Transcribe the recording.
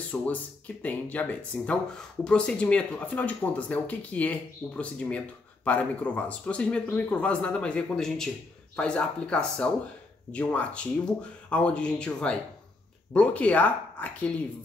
Pessoas que têm diabetes. Então, o procedimento, afinal de contas, né, o que que é o procedimento para microvasos? O procedimento para microvasos nada mais é quando a gente faz a aplicação de um ativo, aonde a gente vai bloquear aquele